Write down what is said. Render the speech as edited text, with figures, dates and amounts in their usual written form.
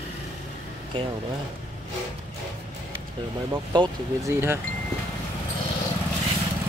Keo nữa. Máy móc tốt thì nguyên zin ha.